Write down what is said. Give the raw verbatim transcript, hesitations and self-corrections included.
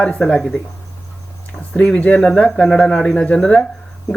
ಆರಿಸಲಾಗಿದೆ. ಶ್ರೀ ವಿಜಯನನ್ನ ಕನ್ನಡ ನಾಡಿನ ಜನರ.